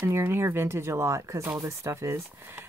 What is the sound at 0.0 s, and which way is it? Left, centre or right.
Speech, right.